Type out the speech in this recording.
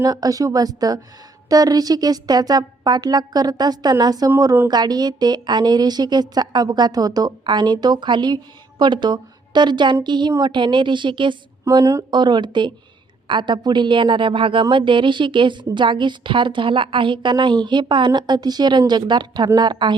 अशुभ असतं. तर ऋषिकेश त्याचा पाठलाग करत असताना समोरून गाडी येते आणि ऋषिकेशचा अपघात होतो आणि तो खाली पडतो. तर जानकी ही मोठ्याने ऋषिकेश म्हणून ओरडते. आता पुढील येणाऱ्या भागामध्ये ऋषिकेश जागीच ठार झाला आहे का नाही हे पाहणं अतिशय रंजकदार ठरणार आहे.